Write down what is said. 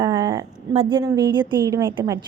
మధ్యాహ్నం వీడియో తీయడం అయితే మర్చిపోయాను.